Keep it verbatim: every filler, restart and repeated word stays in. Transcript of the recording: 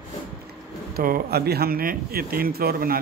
तो अभी हमने ये तीन फ्लोर बना।